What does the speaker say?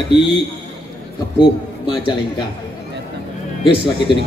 Di Kepuh Majalengka. Geus lah kitu.